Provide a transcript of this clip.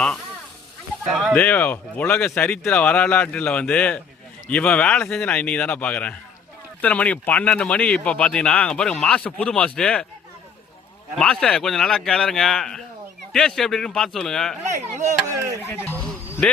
தேவ உலக சரித்திர வரலாற்றில் வந்து இவன் வேலை செஞ்சு நான் இன்னைக்கு தானே பார்க்குறேன். எத்தனை மணி? 12 மணி. இப்போ பார்த்தீங்கன்னா அங்கே பாருங்க, மாஸ்டர், புது மாஸ்டர். மாஸ்டர் கொஞ்சம் நல்லா கிளறுங்க, டேஸ்ட் எப்படி இருக்குன்னு பார்த்து சொல்லுங்க.